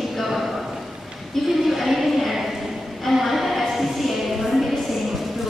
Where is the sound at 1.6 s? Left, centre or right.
Centre.